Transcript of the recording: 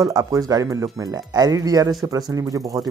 आपको इस गाड़ी में लुक मिल रहा है। LED DRS के पर्सनली मुझे बहुत ही